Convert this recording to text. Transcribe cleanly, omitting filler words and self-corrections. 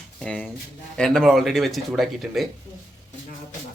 എണ്ണ നമ്മൾ ഓൾറെഡി വെച്ച് ചൂടാക്കിയിട്ടുണ്ട്.